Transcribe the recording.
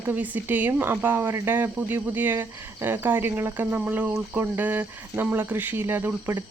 Visit ചെയ്യും. അപ്പോൾ അവരുടെ പുതിയ പുതിയ കാര്യങ്ങളൊക്കെ നമ്മൾ ഉൾക്കൊണ്ട് നമ്മളെ കൃഷിയിൽ അത് ഉൾപ്പെടുത്തി.